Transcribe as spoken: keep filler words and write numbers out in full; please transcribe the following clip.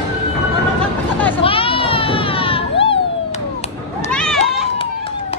Wow!